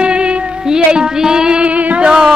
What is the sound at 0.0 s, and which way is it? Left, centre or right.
Music, right.